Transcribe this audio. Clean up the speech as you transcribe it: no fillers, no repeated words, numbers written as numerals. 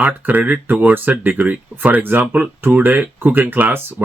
Not credit towards a degree. For example, 2-day cooking class,